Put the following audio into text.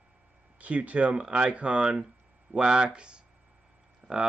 Cutum Icon Wax.